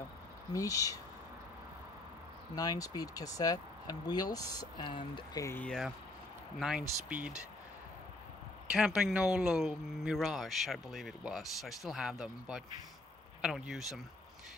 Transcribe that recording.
Miche 9-speed cassette and wheels, and a 9-speed Campagnolo Mirage, I believe it was. I still have them, but I don't use them.